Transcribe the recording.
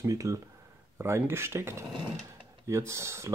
Mittel reingesteckt. Jetzt